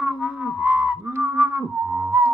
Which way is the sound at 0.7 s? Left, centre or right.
Right.